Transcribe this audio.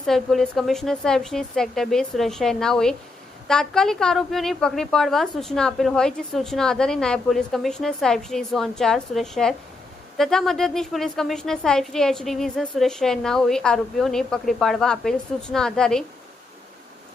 સાહેબ police commissioner સાહેબ Shri sector 2, Surat શહેરનાઓએ તાત્કાલિક આરોપીઓને પકડી પાડવા સૂચના આપેલ હોય, જે સૂચના આધારે નાયબ પોલીસ કમિશનર સાહેબ શ્રી ઝોન 4, સુરત શહેર તથા મદદનીશ પોલીસ કમિશનર સાહેબ શ્રી એચ ડિવિઝન, સુરત શહેરનાઓએ આરોપીઓને પકડી પાડવા આપેલ સૂચના આધારે.